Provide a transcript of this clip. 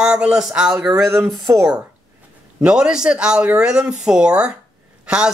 Marvelous algorithm 4. Notice that algorithm 4 has